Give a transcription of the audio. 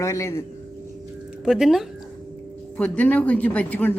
పర్వాలేదు. పొద్దున్న? పొద్దున్న కొంచెం పచ్చిగుంటుంది.